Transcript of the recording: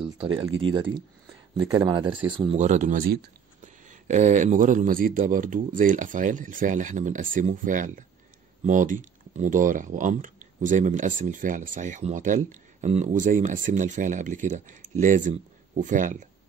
الطريقة الجديدة دي. بنتكلم على درس اسمه المجرد والمزيد. المجرد والمزيد ده برضو زي الأفعال، الفعل إحنا بنقسمه فعل ماضي مضارع وأمر، وزي ما بنقسم الفعل صحيح ومعتل، وزي ما قسمنا الفعل قبل كده لازم وفعل.